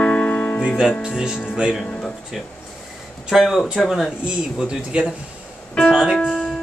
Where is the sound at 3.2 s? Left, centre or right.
Centre.